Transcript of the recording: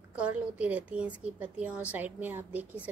Curl होती रहती हैं इसकी पत्तियां। और साइड में आप देख ही सकते।